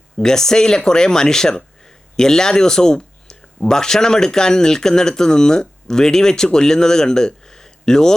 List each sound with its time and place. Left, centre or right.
0.2 s speech: centre